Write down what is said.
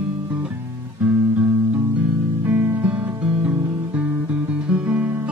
(no speech)